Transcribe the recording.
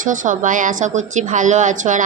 সবাই? আশা করছি ভালো আছো। আর।